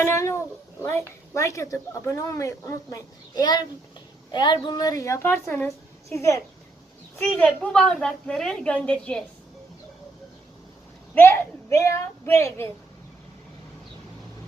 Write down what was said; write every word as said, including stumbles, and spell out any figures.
Önemli ol- like, like atıp abone olmayı unutmayın. Eğer eğer bunları yaparsanız size size bu bardakları göndereceğiz. Ve veya bu evi.